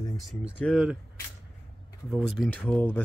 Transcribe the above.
Everything seems good. I've always been told by